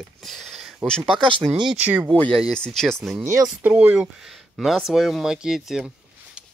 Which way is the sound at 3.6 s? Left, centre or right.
Centre.